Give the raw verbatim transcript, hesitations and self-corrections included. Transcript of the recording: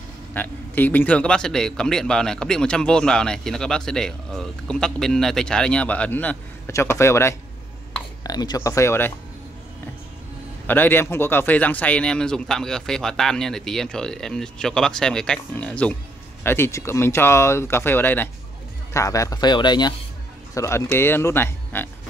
Đấy. Thì bình thường các bác sẽ để cắm điện vào này, cắm điện một trăm vôn vào này thì nó các bác sẽ để ở công tắc bên tay trái này nhá, và ấn và cho cà phê vào đây. Đấy, mình cho cà phê vào đây. Đấy. Ở đây thì em không có cà phê rang xay nên em dùng tạm cái cà phê hòa tan nha, để tí em cho em cho các bác xem cái cách dùng. Đấy thì mình cho cà phê vào đây này, thả vẹt cà phê vào đây nhá. Sau đó ấn cái nút này. Đấy.